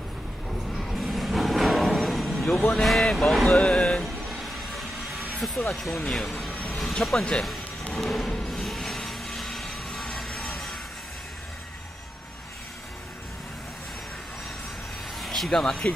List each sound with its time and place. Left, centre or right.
0.7 s music: centre
2.4 s speech: centre
3.5 s vehicle: left
4.3 s train: centre
5.4 s speech: centre
6.5 s vehicle: left
6.8 s speech: centre
7.9 s a sound: centre
15.1 s a sound: centre
15.5 s speech: centre